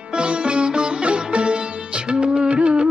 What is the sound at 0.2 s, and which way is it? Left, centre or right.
Sitar, right.